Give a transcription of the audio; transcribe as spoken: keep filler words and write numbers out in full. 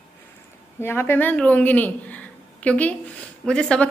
यहाँ पे मैं रोऊंगी नहीं, क्योंकि मुझे सबक।